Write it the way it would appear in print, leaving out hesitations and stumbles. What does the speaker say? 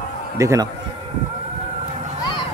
দেখে নাও।